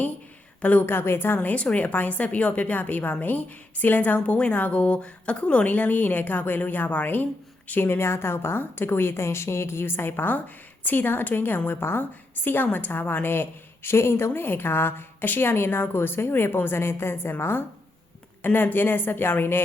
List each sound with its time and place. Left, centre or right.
0.6 s a woman's voice: left